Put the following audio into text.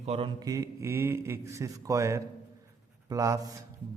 করণকে a x square plus.